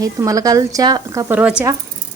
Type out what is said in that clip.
तुम्हाला कालच्या का परवाच्या.